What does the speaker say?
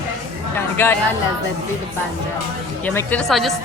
Yani gayet Bayağı lezzetliydi bence. Yemekleri sadece.